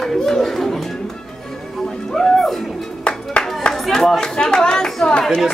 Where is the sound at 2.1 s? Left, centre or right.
Centre.